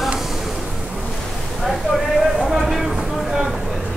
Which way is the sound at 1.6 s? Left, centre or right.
Centre.